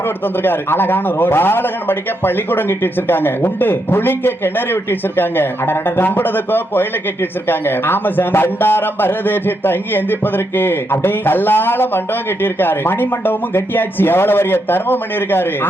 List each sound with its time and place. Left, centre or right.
0.4 s a man's voice: left